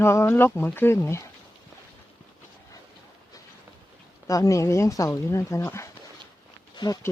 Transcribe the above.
เพราะมันลกเมื่อคืนนี่ ตอนนี้ก็ยังเช้าอยู่นั่นจ้ะเนาะ รถ